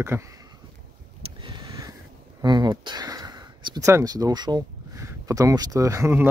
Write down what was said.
Вот. Специально сюда ушел, потому что